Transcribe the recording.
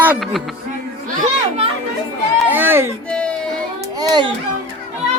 Hey! Hey!